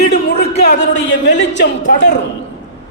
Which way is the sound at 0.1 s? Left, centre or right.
Left.